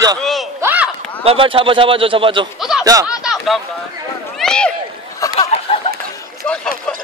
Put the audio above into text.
자, 빨리 잡아줘. 자.